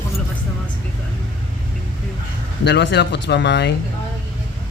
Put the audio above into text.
Paglabas na mga sige ka ano. Limpyo. Dalawa sila pots pa may.